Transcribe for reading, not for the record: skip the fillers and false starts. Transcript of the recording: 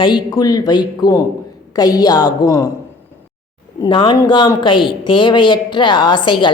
கைக்குள் வைக்கும் கையாகும். நான்காம் கை தேவையற்ற ஆசைகள்.